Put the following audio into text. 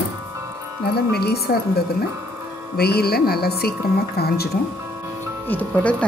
நல்லா மெலிசாக இருந்ததுன்னா வெயிலில் நல்லா சீக்கிரமாக காஞ்சிடும். இது போல்.